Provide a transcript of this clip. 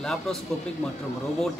Laparoscopic மற்றும் robotic.